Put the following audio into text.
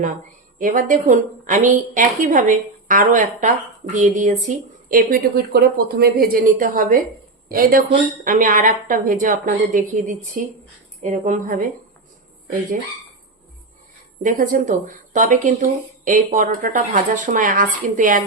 না। এবার দেখুন আমি একইভাবে আরও একটা দিয়ে দিয়েছি। এপিট ওপিট করে প্রথমে ভেজে নিতে হবে। এই দেখুন আমি আর একটা ভেজে আপনাদের দেখিয়ে দিচ্ছি এরকমভাবে। এই যে দেখেছেন তো? তবে কিন্তু এই পরোটাটা ভাজার সময় আঁচ কিন্তু।